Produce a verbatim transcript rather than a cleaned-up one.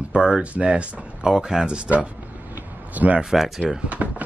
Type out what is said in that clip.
Bird's nest, all kinds of stuff. As a matter of fact, here.